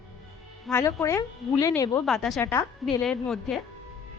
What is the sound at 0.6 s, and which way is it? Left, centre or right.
A woman's voice, centre.